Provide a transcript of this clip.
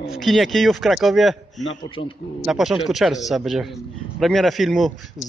W kinie Kijów w Krakowie Na początku czerwca będzie premiera filmu.